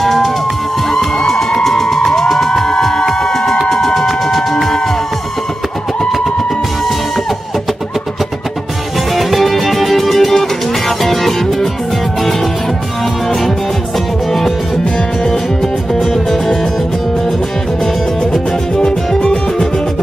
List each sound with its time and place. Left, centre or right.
0.0 s music: centre
9.1 s music: centre
13.0 s music: centre
18.8 s music: centre